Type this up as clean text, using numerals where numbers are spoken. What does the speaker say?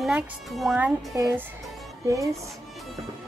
Next one is this.